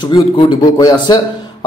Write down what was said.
Distribute kuri dibo koi ase.